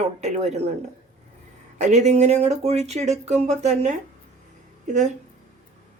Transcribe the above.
ഒട്ടൽ വരുന്നുണ്ട്. അതിലിതിങ്ങനെ അങ്ങോട്ട് കുഴിച്ചെടുക്കുമ്പോൾ തന്നെ ഇത്.